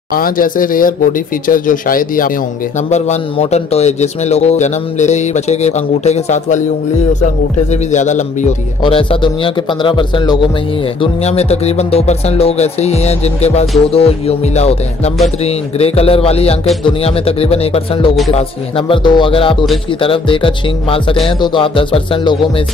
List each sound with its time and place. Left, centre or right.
0.1 s speech: left
7.7 s speech: left